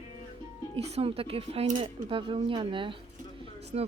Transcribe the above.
I są takie fajne bawełniane. Znowu.